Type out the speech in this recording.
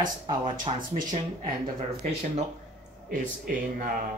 Our transmission and the verification node is in.